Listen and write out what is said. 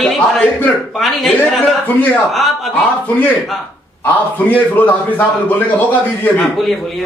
एक मिनट, पानी नहीं एक मिनट सुनिए आप सुनिए, आप सुनिए फिरोज हाशमी साहब, बोलने का मौका दीजिए अभी। बोलिए बोलिए।